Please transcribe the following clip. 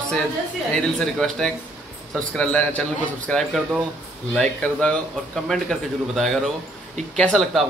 से तहे दिल से रिक्वेस्ट है, सब्सक्राइब चैनल को सब्सक्राइब कर दो, लाइक कर दो और कमेंट करके जरूर बताया करो कि कैसा लगता है।